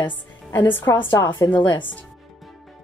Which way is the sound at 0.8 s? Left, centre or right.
Left.